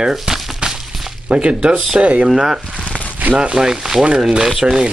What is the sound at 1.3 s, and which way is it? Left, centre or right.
Speech, right.